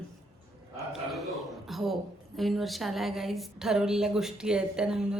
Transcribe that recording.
हो, नवीन वर्ष आलं आहे गाईज. ठरवलेल्या गोष्टी आहेत त्या नवीन.